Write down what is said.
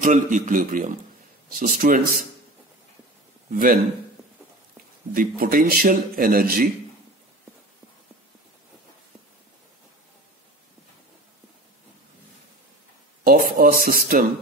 Equilibrium. So students, when the potential energy of a system